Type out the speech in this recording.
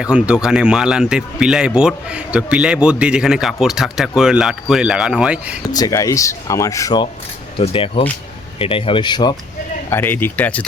এখন দোকানে মাল আনতে পিলাই বোর্ড। তো পিলাই বোর্ড দিয়ে যেখানে কাপড় থাক থাক করে লাট করে লাগানো হয়। হচ্ছে গাইস আমার শপ। তো দেখো এটাই হবে শপ। আর এই দিকটা আছে।